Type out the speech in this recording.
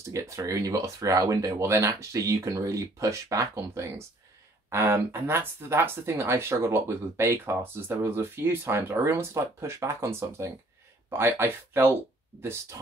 To get through and you've got a 3-hour window, well then actually you can really push back on things. And that's the thing that I struggled a lot with Bay classes. There was a few times where I really wanted to like push back on something, but I felt this